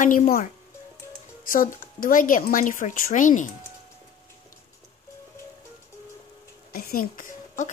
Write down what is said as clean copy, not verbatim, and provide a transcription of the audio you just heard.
Money more. So, do I get money for training? I think.